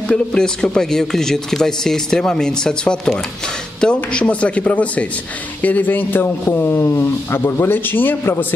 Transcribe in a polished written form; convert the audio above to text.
Pelo preço que eu paguei, eu acredito que vai ser extremamente satisfatório. Então, deixa eu mostrar aqui para vocês. Ele vem então com a borboletinha para você.